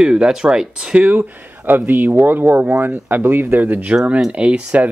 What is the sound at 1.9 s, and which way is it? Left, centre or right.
Speech, right.